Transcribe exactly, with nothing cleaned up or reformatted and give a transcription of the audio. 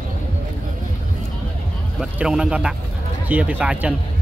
បិទជ្រុងហ្នឹងក៏ដាក់ជាភាសាចិន។